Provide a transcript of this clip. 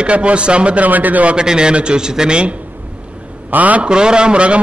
స్ఫటికపు సముద్రం వంటిది ఒకటి నేను చూచితిని. ఆ క్రూర మృగము.